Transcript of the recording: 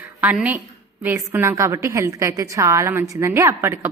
అన్నీ వేసుకున్నాం కాబట్టి హెల్త్కి అయితే చాలా మంచిదండి. అప్పటికప్పుడు.